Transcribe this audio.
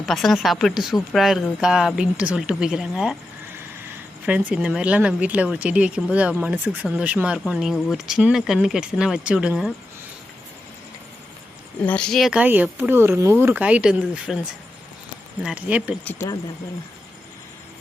பசங்க சாப்பிட்டுட்டு சூப்பராக இருக்குதுக்கா அப்படின்ட்டு சொல்லிட்டு போய்க்கிறாங்க. ஃப்ரெண்ட்ஸ், இந்த மாதிரிலாம் நம்ம வீட்டில் ஒரு செடி வைக்கும்போது அவ மனசுக்கு சந்தோஷமாக இருக்கும். நீங்கள் ஒரு சின்ன கன்று கிடச்சுன்னா வச்சு விடுங்க. நிறைய காய், எப்படி ஒரு 100 காய்கிட்டு இருந்தது ஃப்ரெண்ட்ஸ். நிறைய பறிச்சுட்டேன். அதை பாருங்க.